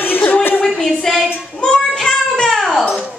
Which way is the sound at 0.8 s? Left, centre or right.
Centre.